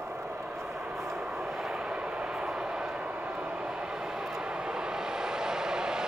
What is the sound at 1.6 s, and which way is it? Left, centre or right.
Vehicle, right.